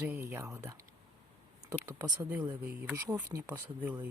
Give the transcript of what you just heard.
Вже є ягода. Тобто посадили ви її в жовтні, посадили.